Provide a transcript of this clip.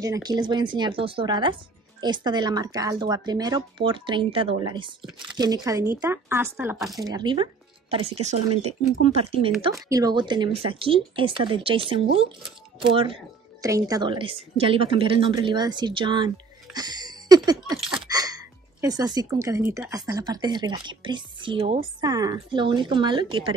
Miren, aquí les voy a enseñar dos doradas. Esta de la marca Aldo va primero por $30. Tiene cadenita hasta la parte de arriba. Parece que es solamente un compartimento. Y luego tenemos aquí esta de Jason Wu por $30. Ya le iba a cambiar el nombre, le iba a decir John. Es así con cadenita hasta la parte de arriba. ¡Qué preciosa! Lo único malo que parece